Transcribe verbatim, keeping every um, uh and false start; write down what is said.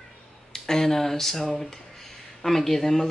And uh, so I'm gonna give them a